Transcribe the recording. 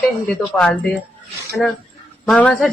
ہوندے توں پالدے آ، ہنا۔ ماواں۔